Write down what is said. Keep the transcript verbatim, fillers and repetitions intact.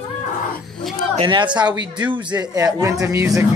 And that's how we do's it at Winter Music.